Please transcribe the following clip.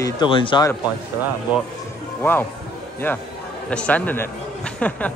Double insider points for that, but wow, yeah, they're sending it.